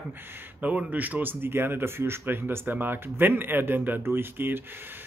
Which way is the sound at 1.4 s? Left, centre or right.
Right.